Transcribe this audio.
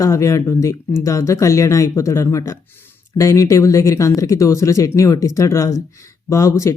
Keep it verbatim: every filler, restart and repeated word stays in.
కావ్య అంటుంది. దాంతో కళ్యాణ్ అయిపోతాడు అనమాట. డైనింగ్ టేబుల్ దగ్గరికి అందరికీ దోశలు చట్నీ వడ్డిస్తాడు రాజు. బాబు.